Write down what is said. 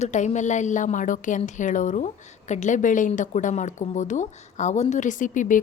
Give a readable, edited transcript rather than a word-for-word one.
ಟೈಮೆಲ್ಲ ಇಲ್ಲ ಮಾಡೋಕೆ ಅಂತ ಹೇಳೋರು ಕಡಲೆಬೇಳೆಯಿಂದ ಕೂಡ ಮಾಡ್ಕೊಬೋದು. ಆ ಒಂದು ರೆಸಿಪಿ ಬೇಕು.